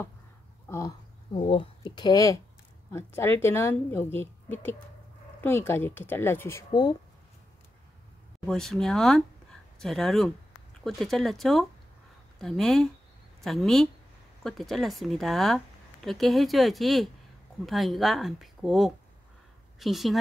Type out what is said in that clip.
요거 이렇게 자를 때는 여기 밑에 뚱이까지 이렇게 잘라주시고, 보시면 제라늄 꽃대 잘랐죠? 그 다음에 장미 꽃대 잘랐습니다. 이렇게 해줘야지 곰팡이가 안 피고 싱싱한.